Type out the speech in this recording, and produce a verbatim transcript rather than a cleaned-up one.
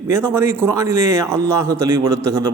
வேதமறை குர்ஆனிலே அல்லாஹ் தெளிவுபடுத்துகின்ற.